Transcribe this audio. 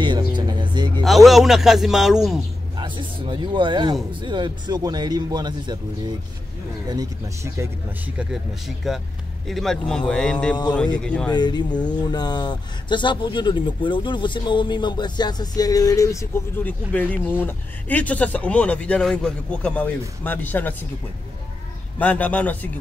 La kuchanganya zege. Ah, wewe huna kazi maalum. Ah, sisi unajua ya sisi tusiokuwa na elimu bwana, sisi hatueleweki. Yaani hiki tunashika, hiki tunashika, kile tunashika, ili mali tu mambo yaende, mkono uingie Kumbe kinywani. elimu una. Sasa hapo unajua ndo nimekuelewa. Unajua ulivyosema wewe mimi mambo ya siasa siyaelewelewi, siko vizuri, kumbe elimu una. Hicho sasa umeona vijana wengi wangekuwa kama wewe, mabishano asingekuwepo. Maandamano asinge.